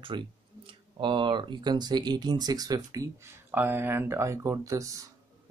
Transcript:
Or you can say 18650, and I got this.